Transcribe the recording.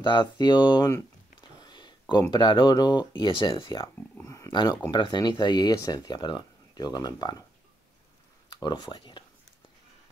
Comprar oro y esencia. Ah, no, comprar ceniza y esencia, perdón. Yo que me empano. Oro fue ayer.